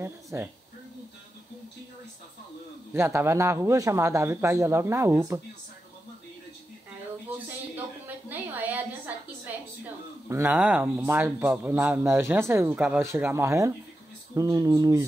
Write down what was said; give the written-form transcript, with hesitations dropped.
Era certo. Já tava na rua, chamava Davi pra ir logo na UPA. Aí eu vou sem documento nenhum, aí é adiantado que merda então. Não, mas na emergência o cara vai chegar morrendo. Não.